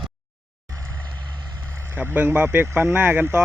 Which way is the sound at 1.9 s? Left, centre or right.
Right.